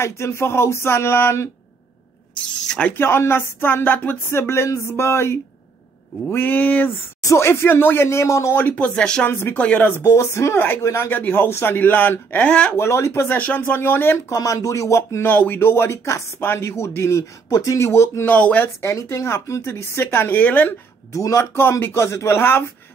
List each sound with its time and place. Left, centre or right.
0.0 s speech: left
3.0 s speech: left
7.2 s speech: left
8.5 s speech: left
9.3 s speech: left
9.6 s speech: centre
12.7 s speech: left
13.4 s speech: left
14.3 s speech: left
15.2 s speech: left
18.2 s speech: left
18.8 s speech: left
21.1 s speech: left